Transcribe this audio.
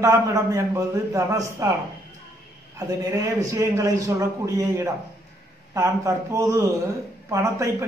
இரண்டாம் இடம் என்பது தனஸ்தானம். அது நிறைய விஷயங்களை சொல்லக்கூடிய இடம். நான் தற்போது பணத்தை